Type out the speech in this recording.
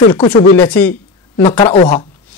في الكتب التي نقرأها.